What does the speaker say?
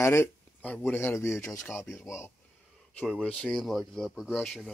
Had it, I would have had a VHS copy as well. So we would have seen like the progression.